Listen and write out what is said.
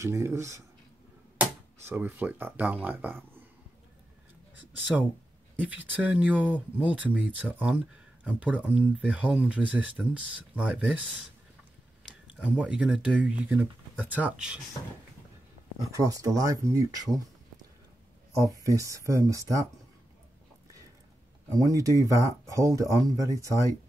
Meters. So we flick that down like that. So if you turn your multimeter on and put it on the ohms resistance like this, and what you're going to do, you're going to attach across the live neutral of this thermostat, and when you do that, hold it on very tight.